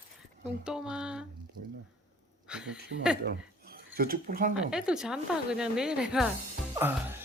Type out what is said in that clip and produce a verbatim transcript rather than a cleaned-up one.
용또마. 안 보이나? 이거 키면 안 되나? 저쪽 불 하는 거. 애들 잔다. 그냥 내일 해라. 아.